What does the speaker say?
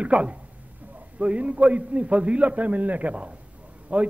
कल। तो इनको इतनी फजीलत है मिलने के बाद और।